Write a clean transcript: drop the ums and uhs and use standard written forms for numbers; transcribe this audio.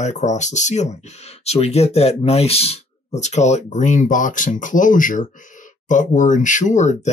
Across the ceiling. So we get that nice, let's call it green box enclosure, but we're ensured